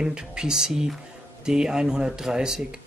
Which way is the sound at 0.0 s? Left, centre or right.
Centre.